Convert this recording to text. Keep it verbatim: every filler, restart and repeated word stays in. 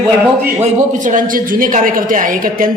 वैभव वैभव पिचडांचे जुने कार्यकर्ते आहे का?